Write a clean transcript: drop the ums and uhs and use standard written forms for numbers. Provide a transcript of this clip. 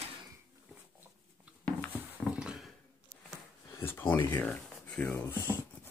His pony hair feels